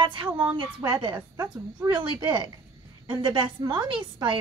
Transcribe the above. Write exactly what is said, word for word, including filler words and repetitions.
That's how long its web is. That's really big. And the best mommy spider